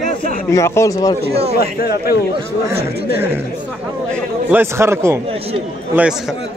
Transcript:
المعقول تبارك الله. الله يسخركم، الله يسخر.